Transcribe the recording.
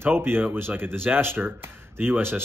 Utopia. It was like a disaster. The USSR.